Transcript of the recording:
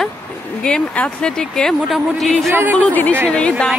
Game অ্যাথলেটিকে মোটামুটি সবগুলো জিনিসেরই দাম।